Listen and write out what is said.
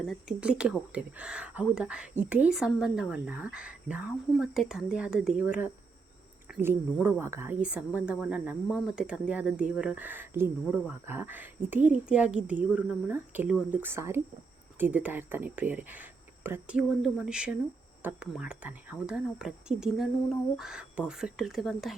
ತಿದ್ದಲಿಕ್ಕೆ ಹೋಗ್ತೇವೆ, ಹೌದಾ? ಇದೇ ಸಂಬಂಧವನ್ನು ನಾವು ಮತ್ತು ತಂದೆಯಾದ ದೇವರ ಅಲ್ಲಿ ನೋಡುವಾಗ, ಈ ಸಂಬಂಧವನ್ನು ನಮ್ಮ ಮತ್ತು ತಂದೆಯಾದ ದೇವರಲ್ಲಿ ನೋಡುವಾಗ, ಇದೇ ರೀತಿಯಾಗಿ ದೇವರು ನಮ್ಮನ್ನು ಕೆಲವೊಂದು ಸಾರಿ ತಿದ್ದುತ್ತಾ ಇರ್ತಾನೆ ಪ್ರಿಯರೇ. ಪ್ರತಿಯೊಂದು ಮನುಷ್ಯನೂ ತಪ್ಪು ಮಾಡ್ತಾನೆ, ಹೌದಾ? ನಾವು ಪ್ರತಿದಿನವೂ ನಾವು ಪರ್ಫೆಕ್ಟ್ ಇರ್ತೇವೆ ಅಂತ.